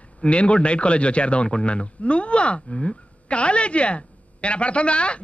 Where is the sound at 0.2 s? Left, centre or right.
Left.